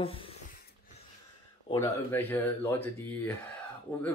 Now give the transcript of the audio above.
Oder irgendwelche Leute, die um